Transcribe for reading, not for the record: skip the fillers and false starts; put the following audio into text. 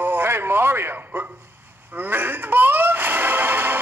Hey, Mario. Meatball?